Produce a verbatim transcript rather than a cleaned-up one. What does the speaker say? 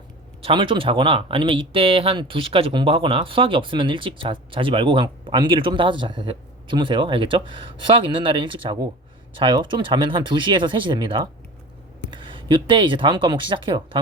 잠을 좀 자거나 아니면 이때 한 두 시까지 공부하거나 수학이 없으면 일찍 자, 자지 말고 그냥 암기를 좀 더 하고 자세요. 주무세요. 알겠죠? 수학 있는 날엔 일찍 자고 자요. 좀 자면 한 두 시에서 세 시 됩니다. 요때 이제 다음 과목 시작해요. 다음.